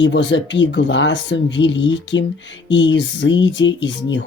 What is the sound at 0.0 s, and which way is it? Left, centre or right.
Speech, left.